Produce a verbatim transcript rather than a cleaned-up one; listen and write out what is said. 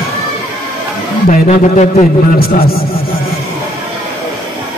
By number thirteen, Manalastas.